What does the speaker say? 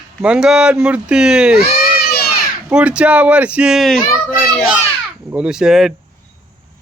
मंगल मूर्ती पुढच्या वर्षी. गोलू शेठ.